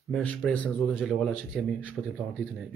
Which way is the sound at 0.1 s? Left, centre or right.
Centre.